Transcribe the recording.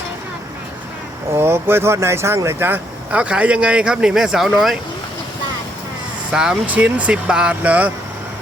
อ๋อกล้วยทอดนายช่างเลยจ้ะเอาขายยังไงครับนี่แม่สาวน้อย 10 บาทค่ะ 3 ชิ้น 10 บาทเหรอ?